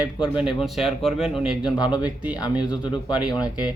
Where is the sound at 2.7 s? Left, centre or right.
Centre.